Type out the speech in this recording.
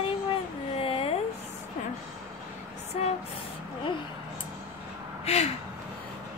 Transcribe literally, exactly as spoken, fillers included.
Ready for this? So.